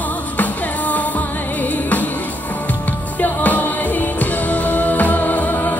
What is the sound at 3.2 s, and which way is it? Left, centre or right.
Music, left.